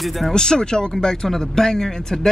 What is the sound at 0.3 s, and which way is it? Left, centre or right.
Speech, left.